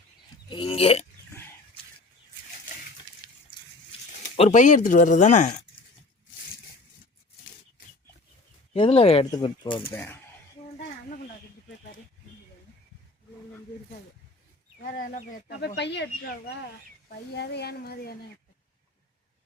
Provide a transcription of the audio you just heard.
இங்கே ஒரு பையன் எடுத்துகிட்டு வர்றது தானே? எதில் எடுத்துக்கிட்டு போகிறது? வேற என்ன போய்? பையன் எடுத்துட்டு வரவா? பையாவது ஏன மாதிரி என்ன.